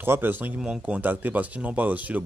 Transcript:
Trois personnes qui m'ont contacté parce qu'ils n'ont pas reçu le